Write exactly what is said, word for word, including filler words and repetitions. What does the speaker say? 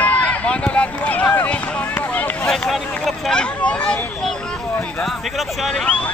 Come on now, lad. You want to get in. Come on, you want Shiny, pick it up, Shiny. Pick it up, Shiny.